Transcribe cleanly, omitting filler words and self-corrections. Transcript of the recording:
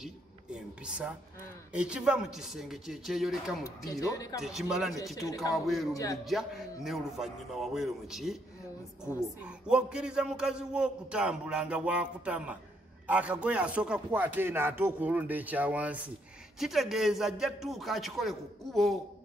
Empisa ekiva mu kisenge kyekyeyoleka mu ddiiro, tekimala ne kituuka wabweru mu luggya, ne oluvannyuma wabweru muki? Mu kkubo. Wakkiriza mukazi we okutambula nga bwakutama akagoye asooka kukwata eno, ate okulonda ekyawansi, kitegeeza ajja tuuka akikole ku kkubo.